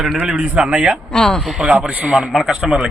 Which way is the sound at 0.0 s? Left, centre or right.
Centre.